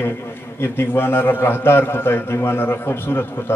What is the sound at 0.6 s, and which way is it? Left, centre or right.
A man's voice, left.